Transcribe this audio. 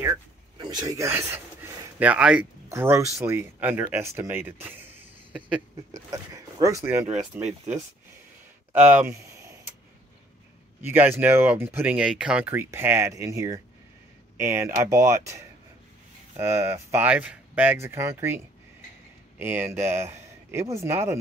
Here, let me show you guys. Now, I grossly underestimated. Grossly underestimated this. You guys know I'm putting a concrete pad in here, and I bought 5 bags of concrete, and it was not